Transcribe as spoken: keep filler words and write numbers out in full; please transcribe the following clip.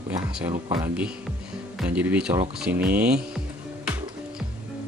Ya, saya lupa lagi. Nah, jadi dicolok ke sini.